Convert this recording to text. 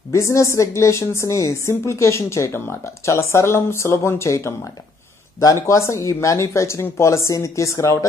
Business రెగ్యులేషన్స్ని simplification చేయటం అన్నమాట, చాలా సరళం సులభం చేయటం అన్నమాట. దానికోసం ఈ మ్యానుఫ్యాక్చరింగ్ పాలసీని తీసుకురావటం.